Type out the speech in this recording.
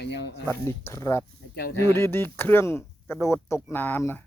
สวัสดีครับ อยู่ดีๆ เครื่องกระโดดตกน้ำนะ